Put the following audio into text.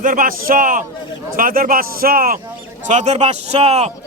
6500, 6500, 6500।